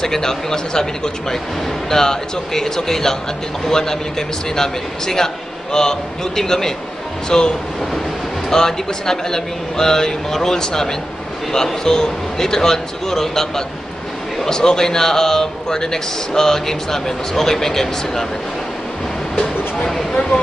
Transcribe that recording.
Second half, yung nga sinasabi ni Coach Mike na it's okay lang until makuha namin yung chemistry namin. Kasi nga, new team kami. So, di pa kasi namin alam yung mga roles namin. Diba? So, later on, siguro, dapat mas okay na for the next games namin, mas okay pa yung chemistry namin.